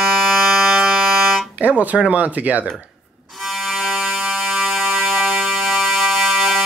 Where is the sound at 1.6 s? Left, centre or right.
Right.